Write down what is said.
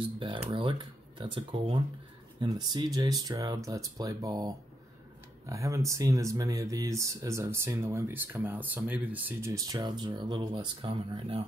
Bat relic. That's a cool one. And the CJ Stroud Let's Play Ball. I haven't seen as many of these as I've seen the Wemby's come out, so maybe the CJ Strouds are a little less common right now.